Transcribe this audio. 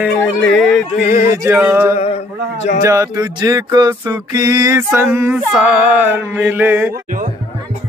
लेती जा, जा तुझको सुखी संसार मिले।